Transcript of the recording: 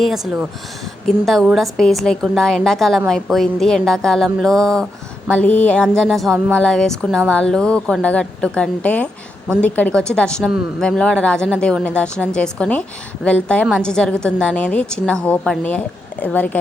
అసలు గింత కూడా స్పేస్ లేకుండా ఎండాకాలం అయిపోయింది. ఎండాకాలంలో మళ్ళీ అంజన్న స్వామి మాల వేసుకున్న వాళ్ళు కొండగట్టు కంటే ముందు ఇక్కడికి వచ్చి దర్శనం, వేములవాడ రాజన్న దేవుడిని దర్శనం చేసుకొని వెళ్తే మంచి జరుగుతుంది అనేది చిన్న హోప్ అండి ఎవరికైనా.